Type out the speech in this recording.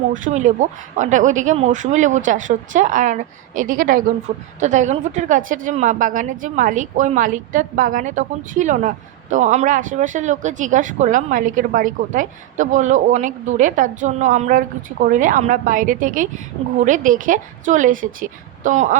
মৌসুমি লেবু, ওইদিকে মৌসুমি লেবু চাষ হচ্ছে, আর এদিকে ড্রাগন ফ্রুট। তো ড্রাগন ফ্রুটের গাছের যে বাগানের যে মালিক, ওই মালিকটা বাগানে তখন ছিল না। তো আমরা আশেপাশের লোককে জিজ্ঞাসা করলাম মালিকের বাড়ি কোথায়, তো বললো অনেক দূরে, তার জন্য আমরা আর কিছু করিনি, আমরা বাইরে থেকেই ঘুরে দেখে চলে এসেছি। তো।